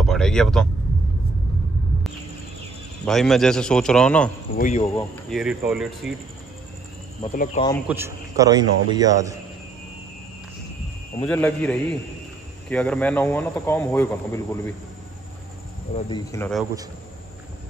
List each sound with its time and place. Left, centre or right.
0.0 s speech: centre
3.1 s a man's voice: centre
4.6 s speech: left
5.3 s a man's voice: centre
7.6 s speech: left
7.9 s a man's voice: centre
11.2 s a man's voice: centre
16.1 s speech: centre